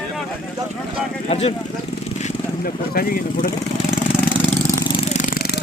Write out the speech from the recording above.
Arjun. Sanjay photo.